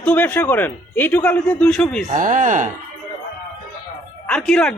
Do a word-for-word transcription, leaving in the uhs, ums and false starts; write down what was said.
তো ব্যবসা করেন, এইটুকু আলুতে দুইশো পিস? হ্যাঁ। আর কি লাগবে?